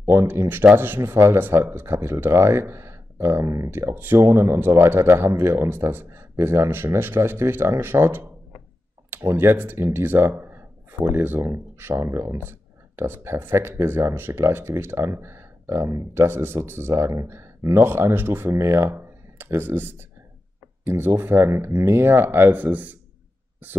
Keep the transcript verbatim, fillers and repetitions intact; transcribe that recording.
Und im statischen Fall, das hat Kapitel drei, ähm, die Auktionen und so weiter, da haben wir uns das bayesianische Nash-Gleichgewicht angeschaut. Und jetzt in dieser Vorlesung schauen wir uns das perfekt bayesianische Gleichgewicht an. Ähm, das ist sozusagen noch eine Stufe mehr. Es ist insofern mehr, als es